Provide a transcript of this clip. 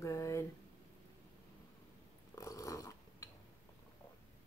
Good.